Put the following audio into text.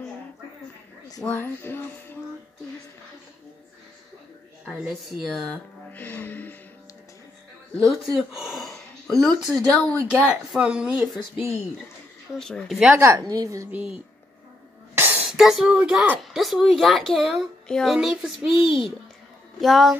What the fuck is that? Alright, let's see. Lucy, that we got from Need for Speed. If y'all got Need for Speed, that's what we got. That's what we got, Cam. Yeah. In Need for Speed. Y'all.